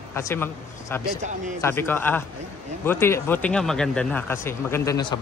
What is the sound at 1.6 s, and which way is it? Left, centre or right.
Speech, centre.